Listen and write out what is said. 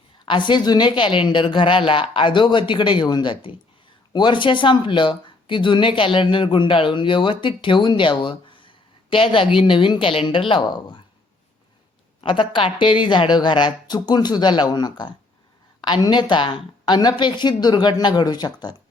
असे जुने कॅलेंडर घराला अधोगतीकडे घेऊन जाते. वर्ष संपलं की जुने कॅलेंडर गुंडाळून व्यवस्थित ठेवून द्यावं, त्या जागी नवीन कॅलेंडर लावावं. आता काटेरी झाडं घरात चुकूनसुद्धा लावू नका, अन्यथा अनपेक्षित दुर्घटना घडू शकतात.